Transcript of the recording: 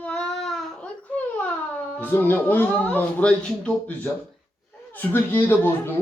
Uykum var. Kızım ne uygun var? Burayı kim toplayacak? Süpürgeyi de bozdunuz.